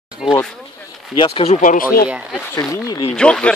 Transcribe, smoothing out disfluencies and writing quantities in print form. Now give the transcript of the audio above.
Вот. Я скажу пару слов. Это что, мини или Идет.